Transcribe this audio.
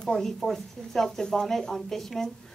Before he forced himself to vomit on Fishman.